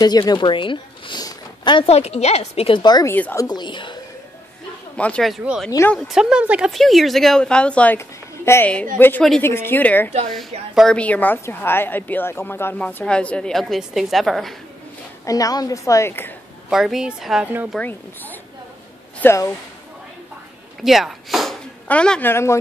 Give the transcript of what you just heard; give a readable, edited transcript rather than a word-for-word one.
Because you have no brain? And it's like, yes, because Barbie is ugly. Monster Highs rule. And you know, sometimes, like, a few years ago, if I was like, hey, which one do you think is cuter? Barbie or Monster High? I'd be like, oh my god, Monster Highs are the ugliest things ever. And now I'm just like, Barbies have no brains. So, yeah. And on that note, I'm going